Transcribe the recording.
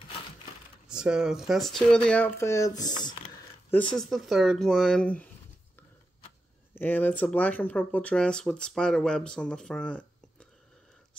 So that's two of the outfits. This is the third one. And it's a black and purple dress with spider webs on the front.